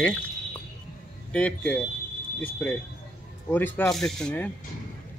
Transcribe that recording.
Tape care spray, और इस पर आप देख सकते हैं।